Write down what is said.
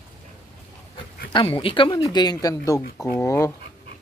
Amo, ika man gayon kan dog ko.